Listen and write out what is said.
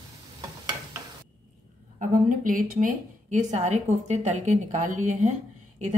अब हमने प्लेट में ये सारे कोफ्ते तल के निकाल लिए हैं। इधर।